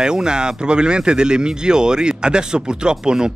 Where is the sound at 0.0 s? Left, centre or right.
Right.